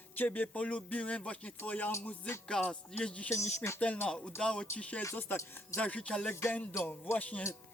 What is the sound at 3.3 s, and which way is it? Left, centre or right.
Speech, left.